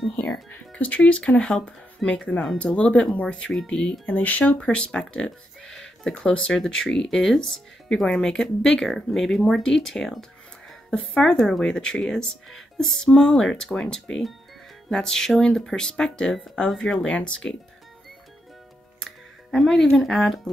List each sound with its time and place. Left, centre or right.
0.5 s speech: left
4.0 s speech: left
4.6 s speech: left
6.1 s speech: left
19.0 s speech: centre